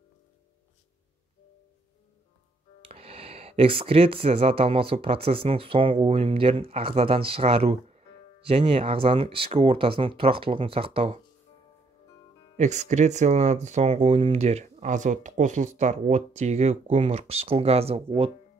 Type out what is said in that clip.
Экскреция – зат алмасу процесінің соңғы өнімдерін ағзадан шығару және ағзаның ішкі ортасының тұрақтылығын сақтау. Экскрецияланатын соңғы өнімдер: азотты қосылыстар, оттегі, көмірқышқыл газы, от.